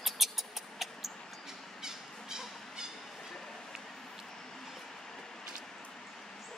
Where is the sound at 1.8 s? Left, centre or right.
Centre.